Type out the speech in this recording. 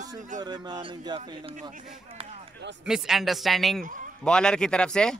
शुक्र है मैं नहीं गया फील्डिंग में। मिसअंडरस्टैंडिंग बॉलर की तरफ से।